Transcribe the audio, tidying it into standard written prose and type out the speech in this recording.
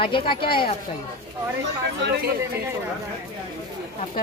आगे का क्या है आपका ये? आपका?